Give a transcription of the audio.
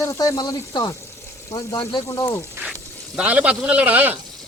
వస్తాయి మళ్ళీ నీకు మనకి దాంట్లో లేకుండా. దానిలో పచ్చుకున్నాడా?